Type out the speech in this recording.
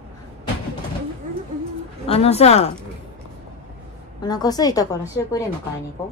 あのさ、お腹すいたからシュークリーム買いに行こう。